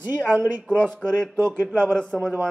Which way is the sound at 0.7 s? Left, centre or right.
Centre.